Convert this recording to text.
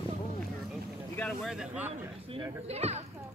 You gotta wear that locker. Yeah.